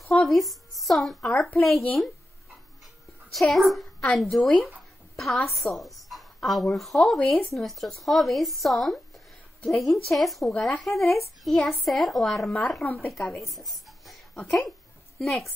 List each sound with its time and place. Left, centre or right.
0.1 s a woman's voice: centre
3.3 s a woman's voice: centre
12.4 s speech: centre
12.8 s speech: left
13.4 s writing: centre
15.1 s a woman's voice: centre